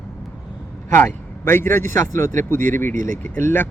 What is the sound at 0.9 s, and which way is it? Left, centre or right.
A man's voice, left.